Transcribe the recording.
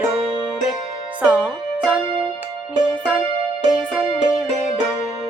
โดเรสองซอน มีซอนมีซอนมีเรโด